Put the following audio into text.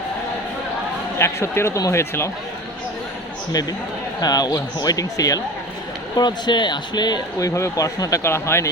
113তম হয়েছিলাম মেবি, হ্যাঁ, waiting serial. পর হচ্ছে আসলে ওইভাবে পড়াশোনাটা করা হয়নি।